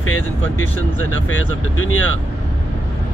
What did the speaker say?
Affairs and conditions and affairs of the dunya.